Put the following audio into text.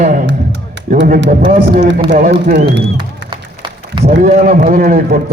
இவர்கள் டெபாசிட் இருக்கின்ற அளவுக்கு சரியான பதிலடி கொடுத்த.